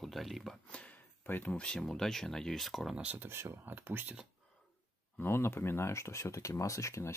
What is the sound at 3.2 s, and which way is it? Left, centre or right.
Speech, right.